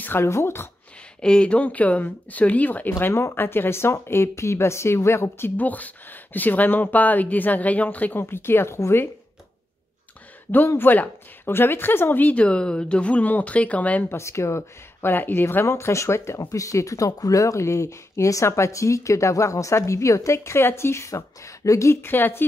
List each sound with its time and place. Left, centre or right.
0.0 s speech: left
1.2 s speech: centre
3.0 s speech: left
10.7 s speech: left
14.0 s speech: left
22.0 s speech: left